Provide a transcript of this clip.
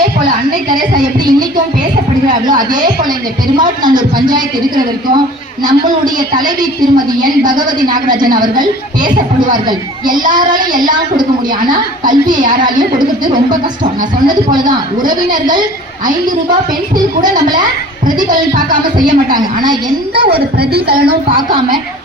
போல அன்னை தெரேசா எப்படி இன்னைக்கும் பேசப்படுகிறார்களோ அதே போல இந்த பெருமாட்டுநல்லூர் பஞ்சாயத்து இருக்கிற வரைக்கும் நம்மளுடைய தலைவி திருமதி என் பகவதி நாகராஜன் அவர்கள் பேசப்படுவார்கள். எல்லாராலையும் எல்லாம் கொடுக்க முடியும், ஆனா கல்வியை யாராலையும் கொடுக்கறது ரொம்ப கஷ்டம். நான் சொன்னது போலதான் உறவினர்கள் 5 ரூபாய் பென்சில் கூட நம்மள பிரதிபலன் பார்க்காம செய்ய மாட்டாங்க. ஆனா எந்த ஒரு பிரதிபலனும் பார்க்காம